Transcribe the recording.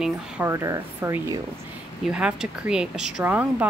Harder for you. You have to create a strong bond.